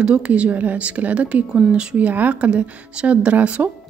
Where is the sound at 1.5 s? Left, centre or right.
Centre.